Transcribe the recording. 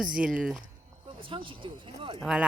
Îles. Voilà.